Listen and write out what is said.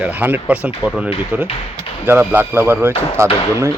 100% কটনের ভিতরে যারা ব্ল্যাক লাভার রয়েছে তাদের জন্যই।